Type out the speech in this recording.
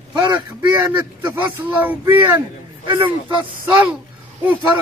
فرق بين التفصلة وبين المفصل، وفرق.